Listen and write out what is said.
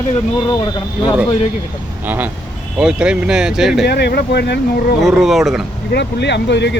ഇത് 100 രൂപ കൊടുക്കണം. ഇവിടെ 50 രൂപയ്ക്ക് കിട്ടും. ആഹാ. ഓ, ഇത്രയും പിന്നെ ചെയ്യണ്ടേ? വേറെ എവിടെ പോയിരുന്നാലും 100 രൂപ. 100 രൂപ കൊടുക്കണം. ഇവിടെ പുള്ളി 50 രൂപയ്ക്ക്.